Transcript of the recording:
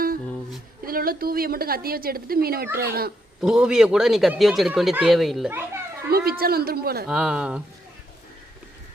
ம். இதுல உள்ள தூவியை மட்டும் கத்தியை வச்சு எடுத்துட்டு மீனை வெட்டுறதுதான். தூவியை கூட நீ கத்தி வச்சு எடுக்க வேண்டிய தேவையில்லை. சும்மா பிச்சாலும் வந்துரும் போல. ஆ.